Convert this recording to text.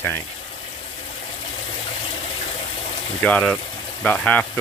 Tank. We got it about half